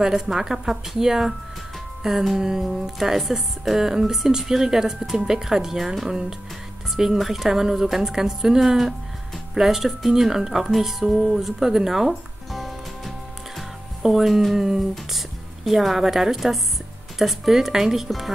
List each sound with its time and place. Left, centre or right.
0.0 s speech: centre
12.5 s music: centre
13.6 s speech: centre